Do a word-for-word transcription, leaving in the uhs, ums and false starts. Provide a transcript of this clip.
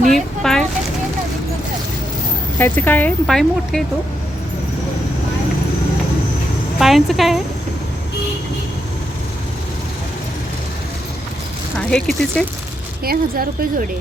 आणि पाय ह्याचे काय आहे? पाय मोठे आहे तो. पायांचं काय आहे? हां, हे कितीचे? हे हजार रुपये जोडे.